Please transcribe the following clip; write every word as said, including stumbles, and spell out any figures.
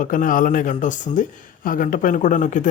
పక్కనే ఆలనే గంట వస్తుంది. ఆ గంట పైన కూడా నొక్కితే.